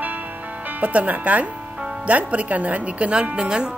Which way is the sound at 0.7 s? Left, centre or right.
Right.